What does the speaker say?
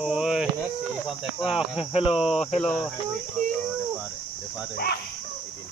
ย เห็นไหมสีความแตกต่าง ว้าว ครับ Hello, hello. Hybrid also the father is.